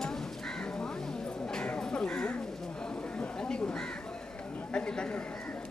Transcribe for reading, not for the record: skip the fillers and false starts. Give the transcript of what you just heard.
தண்ணி.